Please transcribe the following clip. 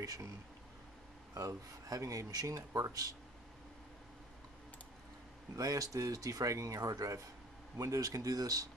Of having a machine that works. Last is defragging your hard drive. Windows can do this.